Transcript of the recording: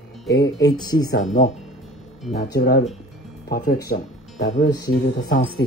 AHC さんの Natural Perfection Double Shield Sun Stick。